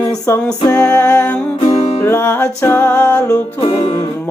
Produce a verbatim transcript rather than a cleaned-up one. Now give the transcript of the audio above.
ส่องแสง ราชาลูกทุ่ง.